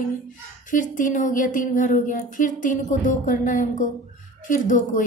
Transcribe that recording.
फिर 3 हो गया, 3 घर हो गया, फिर 3 को 2 करना है हमको, फिर 2 को।